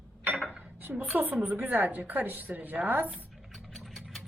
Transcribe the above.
Şimdi bu sosumuzu güzelce karıştıracağız.